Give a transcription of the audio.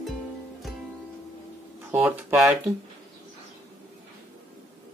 Fourth part.